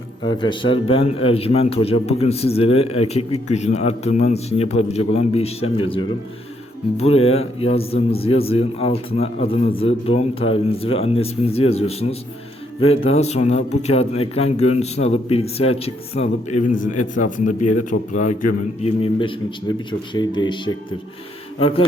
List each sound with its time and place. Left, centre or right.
0.3 s a man's voice: centre